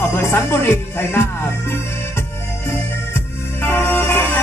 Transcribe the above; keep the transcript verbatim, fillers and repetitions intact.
อำเภอสรรบุรีชัยนาท